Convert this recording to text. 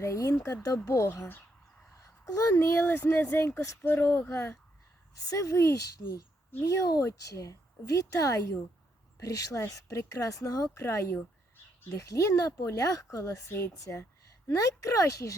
Українка до Бога. Вклонилась низенько з порога. Всевишній, мій отче, вітаю! Прийшла з прекрасного краю, де хліб на полях колоситься, найкращий.